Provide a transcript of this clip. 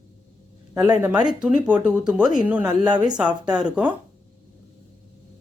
நல்லா இந்த மாதிரி துணி போட்டு ஊற்றும் போது இன்னும் நல்லாவே சாஃப்டாக இருக்கும்.